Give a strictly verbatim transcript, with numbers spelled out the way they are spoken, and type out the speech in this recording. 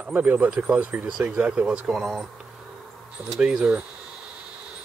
I may be a little bit too close for you to see exactly what's going on. But the bees are